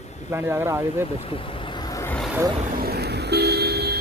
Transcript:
ఇట్లాంటి దగ్గర ఆగితే బెస్ట్.